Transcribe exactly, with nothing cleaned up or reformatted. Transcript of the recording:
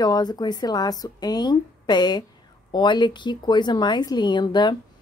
Com esse laço em pé. Olha que coisa mais linda.